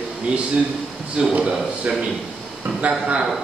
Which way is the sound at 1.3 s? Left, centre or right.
Centre.